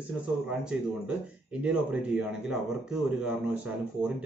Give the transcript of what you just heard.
ബിസിനസ്സോ run ചെയ്തുകൊണ്ട് ഇന്ത്യയിൽ operate ചെയ്യുകയാണെങ്കിൽ അവർക്ക് ഒരു കാരണവശാലും ഫോറിൻ